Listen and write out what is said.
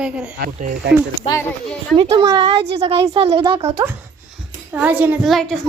कुठे काय करते? मी तुम्हाला आजीचं काही चाललंय दाखवतो. आजीने तर लाईटच.